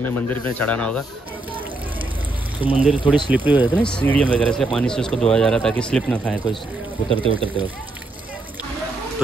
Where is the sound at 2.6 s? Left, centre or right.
Centre.